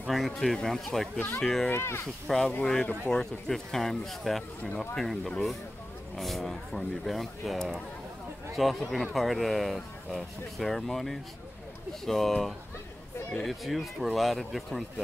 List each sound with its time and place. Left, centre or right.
0.1 s speech: centre
1.7 s speech: left
2.2 s speech: centre